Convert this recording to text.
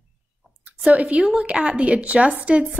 So if you look at the adjusted